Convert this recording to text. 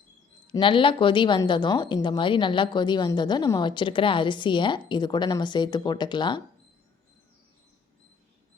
நல்லா கொதி வந்ததும், இந்த மாதிரி நல்லா கொதி வந்ததும் நம்ம வச்சுருக்கிற அரிசியை இது கூட நம்ம சேர்த்து போட்டுக்கலாம்.